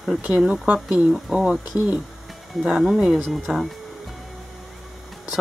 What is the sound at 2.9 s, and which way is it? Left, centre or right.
Speech, centre.